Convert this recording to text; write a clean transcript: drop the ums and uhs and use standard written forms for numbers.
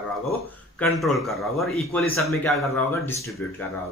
रहा होगा, वो कंट्रोल कर रहा होगा और इक्वली सब में क्या कर रहा होगा, डिस्ट्रीब्यूट कर रहा होगा।